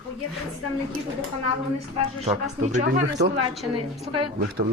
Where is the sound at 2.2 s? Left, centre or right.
Right.